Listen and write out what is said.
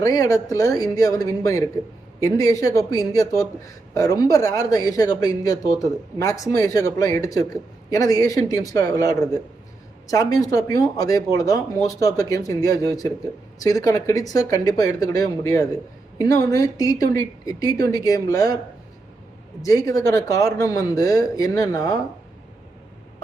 நிறைய இடத்துல இந்தியா வந்து வின் பண்ணியிருக்கு. எந்த ஏஷியா கப்பும் இந்தியா ரொம்ப ரேர் தான் ஏஷியா கப்பில் இந்தியா தோற்றுது. மேக்ஸிமம் ஏஷியா கப்லாம் அடிச்சிருக்கு. ஏன்னா அது ஏஷியன் டீம்ஸில் விளையாடுறது. சாம்பியன்ஸ் ட்ராஃபியும் அதே போல் தான் most of the games India ஜெயிச்சிருக்கு. So இதுக்கான கிரெடிட்ஸை கண்டிப்பாக எடுத்துக்கிட்டே முடியாது. இன்னும் வந்து T20 கேமில் ஜெயிக்கிறதுக்கான காரணம் வந்து என்னென்னா,